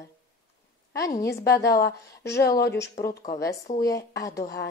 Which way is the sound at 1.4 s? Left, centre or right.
Left.